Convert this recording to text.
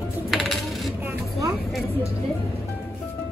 Gracias. Gracias a usted.